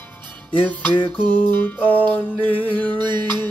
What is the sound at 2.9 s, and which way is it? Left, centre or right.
Music, right.